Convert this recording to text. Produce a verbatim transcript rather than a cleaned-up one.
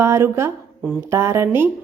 వారుగా ఉంటారని.